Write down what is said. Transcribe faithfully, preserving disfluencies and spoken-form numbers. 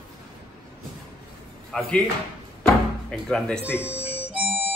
Aquí, en Clandestí.